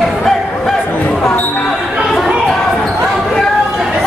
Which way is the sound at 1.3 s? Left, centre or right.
Left.